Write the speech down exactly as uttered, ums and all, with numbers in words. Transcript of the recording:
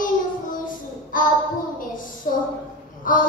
Nufusu abu me so.